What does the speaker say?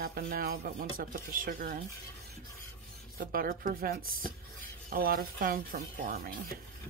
Happen now, but once I put the sugar in, the butter prevents a lot of foam from forming.